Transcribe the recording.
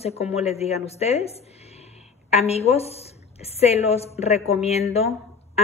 Sé cómo les digan ustedes. Amigos, se los recomiendo.